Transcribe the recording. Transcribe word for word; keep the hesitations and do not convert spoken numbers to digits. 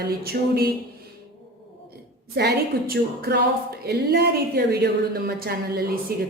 ಚೂಡಿ, ಸ್ಯಾರಿ ಕುಚ್ಚು, ಕ್ರಾಫ್ಟ್ ಎಲ್ಲ ರೀತಿಯ ವಿಡಿಯೋಗಳು ನಮ್ಮ ಚಾನಲಲ್ಲಿ ಸಿಗುತ್ತೆ.